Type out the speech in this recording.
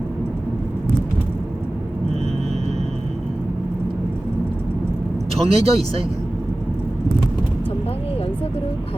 정해져 있어요, 그냥. 전방에 연속으로.